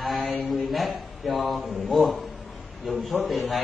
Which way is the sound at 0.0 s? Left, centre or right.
Centre.